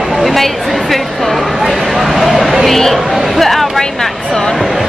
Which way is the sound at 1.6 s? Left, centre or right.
Centre.